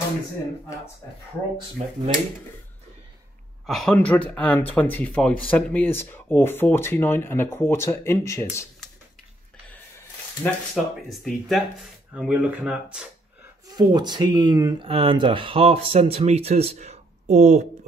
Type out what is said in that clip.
Comes in at approximately 125 centimeters or 49¼ inches. Next up is the depth, and we're looking at 14.5 centimeters or